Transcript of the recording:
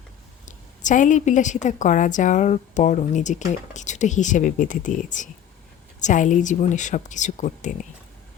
চাইলেই বিলাসিতা করা যাওয়ার পরও নিজেকে কিছুটা হিসেবে বেঁধে দিয়েছি। চাইলেই জীবনে সব কিছু করতে নেই।